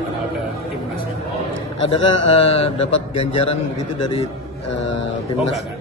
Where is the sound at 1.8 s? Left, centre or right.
Left.